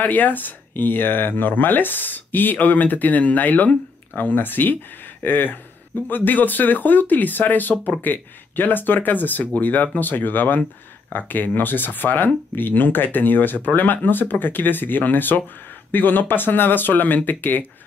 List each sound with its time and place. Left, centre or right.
0.0 s speech: left